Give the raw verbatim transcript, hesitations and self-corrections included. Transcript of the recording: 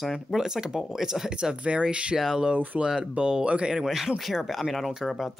Well, it's like a bowl. It's a, it's a very shallow, flat bowl. Okay, anyway, I don't care about, I mean, I don't care about